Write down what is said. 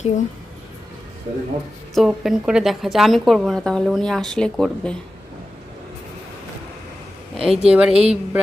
তো ওপেন করে দেখা যায়, আমি করবো না, তাহলে উনি আসলে করবে। এই যে এবার এই।